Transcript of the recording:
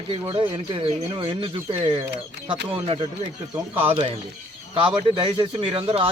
కూడా ఎన్ను చూపే తత్వం ఉన్నటువంటి వ్యక్తిత్వం కాదు అయింది. కాబట్టి దయచేసి మీరందరూ.